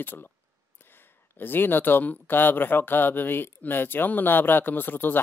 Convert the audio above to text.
ኣሎ። እዚ ነቶም ካብ ርሑቕ ከባቢ መጺኦም ናብራ ክምስርቱ።